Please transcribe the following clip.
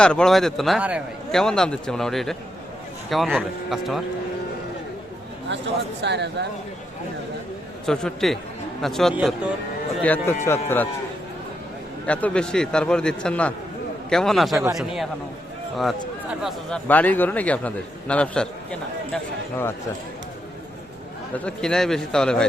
আর বড় ভাইদের তো না? কেমন দাম দিচ্ছে মোটামুটি এটা? কেমন বলে কাস্টমার? 64 না 74? 73, 74। আচ্ছা, এত বেশি তারপরে দিচ্ছেন না, কেমন আশা করছেন? ও আচ্ছা, বাড়ির গরু নাকি আপনাদের না ব্যবসার? ও আচ্ছা, আচ্ছা, কিনাই বেশি তাহলে ভাই।